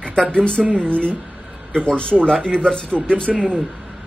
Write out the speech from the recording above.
Ka taa denmisɛnninw ɲini ekɔlisow la, universitéw, denmisɛnnin minnu.